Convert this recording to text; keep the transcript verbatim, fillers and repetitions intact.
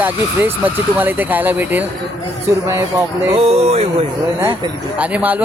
ताजी फ्रेश मच्छी तुम्हाला इथे खायला भेटेल. सुरमई, पॉपलेट. होय, होय. होय ना? आणि मालवण.